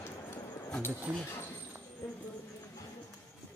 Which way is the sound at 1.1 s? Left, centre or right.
Right.